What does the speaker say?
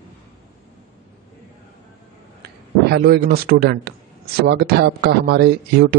Hello IGNOU student, स्वागत है आपका हमारे YouTube।